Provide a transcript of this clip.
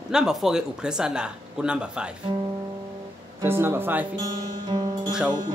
Number 4 ke upressa la ku number 5. Press number 5 ushaya.